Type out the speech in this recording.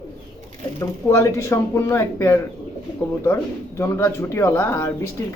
একদম কোয়ালিটি সম্পূর্ণ এক পেয়ার কবুতর, দোনোটা ঝুটিওয়ালা। আর বৃষ্টির।